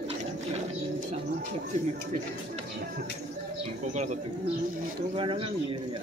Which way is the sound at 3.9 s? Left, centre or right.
Right.